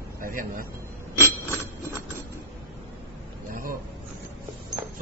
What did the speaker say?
白片轮，然后。